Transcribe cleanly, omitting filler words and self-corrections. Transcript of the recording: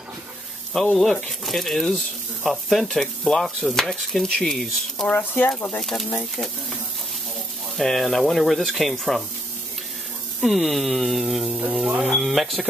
Oh, look, it is authentic blocks of Mexican cheese. Or Asiago, they can make it. And I wonder where this came from. Mexico.